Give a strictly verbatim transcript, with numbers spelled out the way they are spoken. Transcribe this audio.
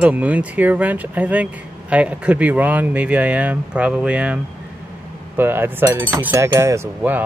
Moontear wrench, I think. I, I could be wrong. Maybe I am. Probably am. But I decided to keep that guy as well.